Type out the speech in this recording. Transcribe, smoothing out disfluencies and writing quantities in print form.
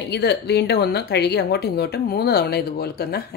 ഇത് വീണ്ടും ഒന്ന് കഴുകി അങ്ങോട്ടും ഇങ്ങോട്ടും 3 തവണ ഇതുപോൽക്കൊന്ന്.